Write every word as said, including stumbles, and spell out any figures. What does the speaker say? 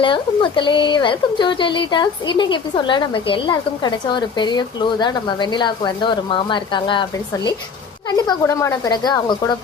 Hello மக்களே, welcome to Telly Talks. இன்னைக்கு எபிசோட்ல நமக்கு எல்லாருக்கும் கிடைச்ச ஒரு பெரிய க்ளூ தான் நம்ம வெண்ணிலாவுக்கு வந்து ஒரு மாமா இருக்காங்க அப்படின்னு சொல்லி. கண்டிப்பாக குணமான பிறகு அவங்க கூட.